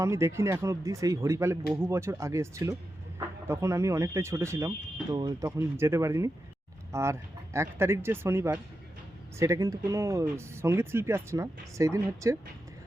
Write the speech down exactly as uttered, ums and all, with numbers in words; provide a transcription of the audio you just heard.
আমি দেখিনি এখন অবধি। সেই হরিপালে বহু বছর আগে এসেছিলো, তখন আমি অনেকটাই ছোটো ছিলাম, তো তখন যেতে পারিনি। আর এক তারিখ যে শনিবার, সেটা কিন্তু কোনো সঙ্গীত শিল্পী আসছে না, সেই দিন হচ্ছে।